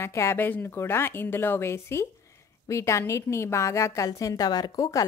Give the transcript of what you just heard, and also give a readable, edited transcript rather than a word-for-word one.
క్యాబేజ్ని కూడా ఇందులో వేసి వీటన్నిటిని బాగా కలిసేంత వరకు.